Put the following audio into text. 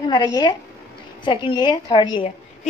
हमारा ये है, सेकंड ये है, थर्ड ये है।